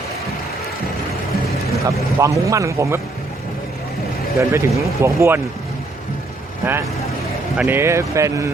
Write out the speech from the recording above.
นะครับความมุ่งมั่นของผมครับ เดินไปถึงหัวขบวน นะ อันนี้เป็น